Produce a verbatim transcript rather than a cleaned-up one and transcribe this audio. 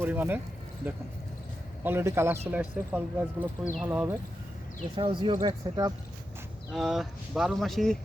পরিমাণে। দেখুন, already colour চলে আসছে, ফল গাছগুলো খুবই ভালো হবে। এছাড়াও geo bag set up, বারো মাসি।